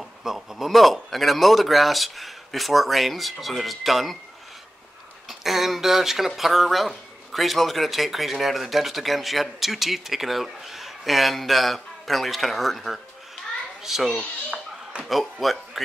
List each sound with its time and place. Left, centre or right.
0.0 s speech: centre
5.3 s speech: centre
14.5 s a sound: centre
15.4 s speech: centre